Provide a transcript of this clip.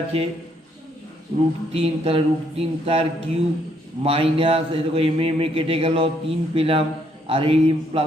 আছে √3, তাহলে √3 তার কিউব মাইনাস, এই দেখো, M M A কেটে গেল, তিন পেলাম। আর এই এম প্লাস।